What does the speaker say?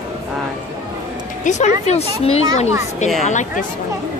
This one feels smooth when you spin it. I like this one.